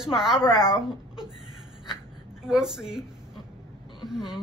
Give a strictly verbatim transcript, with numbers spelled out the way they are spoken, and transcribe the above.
My eyebrow. We'll see. Mm-hmm.